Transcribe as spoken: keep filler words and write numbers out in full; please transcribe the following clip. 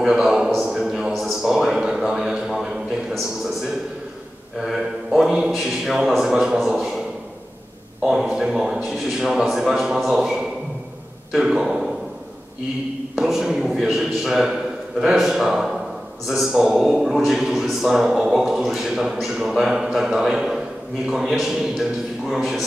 Opowiadało pozytywnie o zespole i tak dalej, jakie mamy piękne sukcesy. Oni się śmią nazywać Mazowsze. Oni w tym momencie się śmią nazywać Mazowsze. Tylko oni. I proszę mi uwierzyć, że reszta zespołu, ludzie, którzy stoją obok, którzy się temu przyglądają i tak dalej, niekoniecznie identyfikują się z